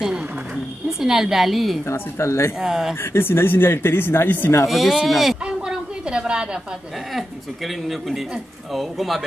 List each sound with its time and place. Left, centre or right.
0.8 s speech: centre
1.9 s speech: left
2.6 s speech: centre
3.0 s speech: left
4.6 s speech: centre
6.0 s a woman's voice: centre
7.2 s speech: centre